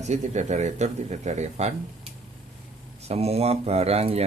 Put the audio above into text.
Tidak ada return, tidak ada refund. Semua barang yang